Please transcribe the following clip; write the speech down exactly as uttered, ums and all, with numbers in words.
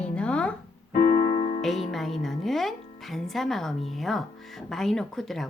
마이너, A 마이너는 단삼화음이에요. 마이너 코드라고.